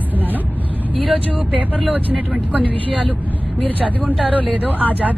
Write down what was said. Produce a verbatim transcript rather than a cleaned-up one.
చేస్తున్నాను. ఈ రోజు పేపర్లో వచ్చినటువంటి కొన్ని విషయాలు మీరు చదివి ఉంటారో లేదో ఆ జాగ్రత్త.